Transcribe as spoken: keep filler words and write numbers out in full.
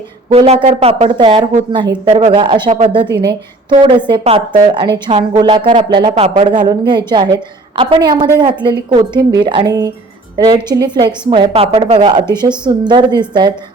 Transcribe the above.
गोलाकार पापड तयार होत नाहीत. तर बघा, अशा पद्धतीने थोडेसे पातळ आणि छान गोलाकार आपल्याला पापड घालून घ्यायचे आहेत. आपण यामध्ये घातलेली कोथिंबीर आणि रेड चिली फ्लेक्समुळे पापड बघा अतिशय सुंदर दिसत आहेत.